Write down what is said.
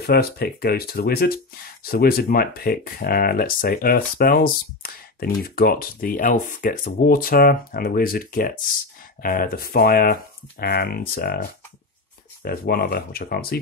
First pick goes to the wizard. So the wizard might pick, let's say, earth spells. Then you've got the elf gets the water, and the wizard gets the fire, and there's one other which I can't see.